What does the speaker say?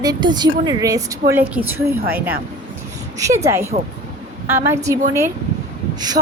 তো জীবনে রেস্ট বলে কিছুই হয় না। সে যাই হোক, আমার জীবনের।